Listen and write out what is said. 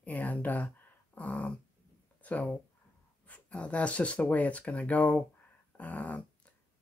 And so that's just the way it's going to go.